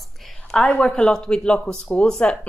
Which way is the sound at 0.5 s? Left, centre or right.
Centre.